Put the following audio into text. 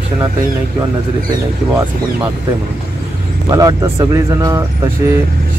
लक्षणातही नाही किंवा नजरेतही नाही की बाबा असं कोणी मागतंय म्हणून. मला वाटतं सगळेजण तसे.